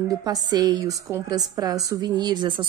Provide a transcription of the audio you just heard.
Passeios, compras para souvenirs, essas